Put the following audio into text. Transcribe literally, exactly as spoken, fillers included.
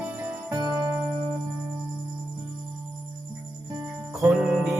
คนดี